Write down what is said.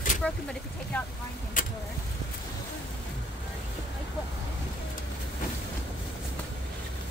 It's broken, but if you take it out, the Lion King's still there.